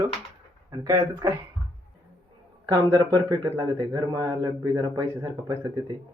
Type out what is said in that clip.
आणि काय आताच काय काम जरा परफेक्टच लागत आहे. घर मालक बी जरा पैशासारखा पैसा देते.